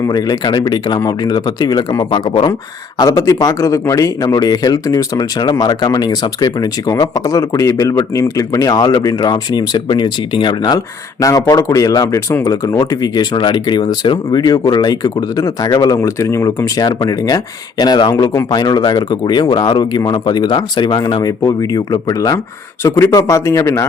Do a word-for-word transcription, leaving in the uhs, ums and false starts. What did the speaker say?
முறைகளை கடைபிடிக்கலாம் அப்படின்றத பற்றி விளக்கமாக பார்க்க போகிறோம். அதை பற்றி பார்க்குறதுக்கு முன்னாடி நம்மளுடைய ஹெல்த் நியூஸ் தமிழ் சேனலை மறக்காமல் நீங்கள் சப்ஸ்கிரைப் பண்ணி வச்சுக்கோங்க. பக்கத்தில் இருக்கக்கூடிய பெல் பட்டனையும் கிளிக் பண்ணி ஆல் அப்படின்ற ஆப்ஷனையும் செட் பண்ணி வச்சுக்கிட்டீங்க அப்படின்னா நாங்கள் போடக்கூடிய எல்லா அப்டேட்ஸும் உங்களுக்கு நோட்டிஃபிகேஷனோட அடிக்கடி வந்து சேரும். வீடியோக்கு ஒரு லைக் கொடுத்துட்டு இந்த தகவலை உங்களுக்கு தெரிஞ்சவங்களுக்கும் ஷேர் பண்ணிடுங்க. ஏன்னா அது அவங்களுக்கும் பயனுள்ளதாக இருக்கக்கூடிய ஒரு ஆரோக்கியமான பதிவு தான். சரி வாங்க, நம்ம இப்போ வீடியோக்குள்ளே போயிடலாம். ஸோ குறிப்பாக பார்த்தீங்க அப்படின்னா.